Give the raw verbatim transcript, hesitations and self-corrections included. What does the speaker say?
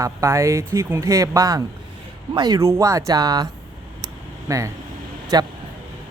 ไปที่กรุงเทพบ้าง ไม่รู้ว่าจะ แหม จะ